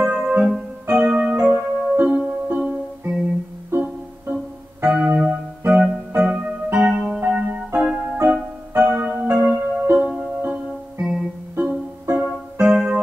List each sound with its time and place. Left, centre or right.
0.0 s music: centre
0.4 s keyboard: centre
2.0 s music: centre
3.7 s music: centre
4.8 s keyboard: centre
8.3 s music: centre
12.2 s keyboard: centre